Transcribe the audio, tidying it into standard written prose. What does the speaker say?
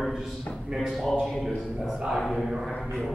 You just make small changes, and that's the idea. You don't have to be a